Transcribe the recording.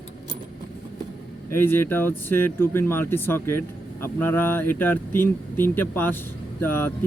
এই যে এটা হচ্ছে 2 pin multi socket. আপনারা এটার তিনটে পাশ।